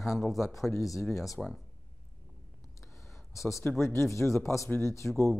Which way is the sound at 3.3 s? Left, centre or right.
Left.